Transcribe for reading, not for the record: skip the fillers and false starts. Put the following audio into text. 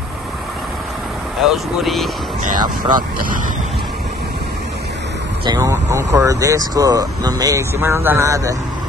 É os guri, é a frota. Tem um cordesco no meio aqui, mas não dá nada.